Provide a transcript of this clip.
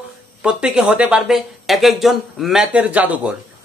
প্রত্যেকে হতে পারবে এক একজন ম্যাথের জাদুকর।